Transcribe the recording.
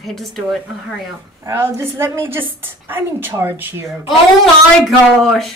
Okay, just do it. Oh, hurry up. Just let me just... I'm in charge here, okay? Oh my gosh!